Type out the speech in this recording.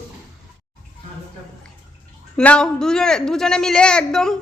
নাও দুজনে দুজনে মিলে একদম।